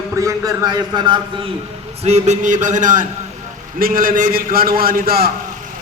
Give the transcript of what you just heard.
പ്രിയങ്കരനായ സ്ഥാനാർത്ഥി ശ്രീ ബെന്നി ബെഹനാൻ നിങ്ങളെ നേരിൽ കാണുവാനിതാ.